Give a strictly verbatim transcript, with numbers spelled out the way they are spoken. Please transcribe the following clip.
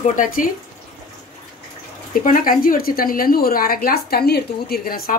போட்டாச்சு. இப்போ நான் கஞ்சி வடிச்ச தண்ணியிலேருந்து ஒரு அரை கிளாஸ் தண்ணி எடுத்து ஊற்றிருக்கிறேன்.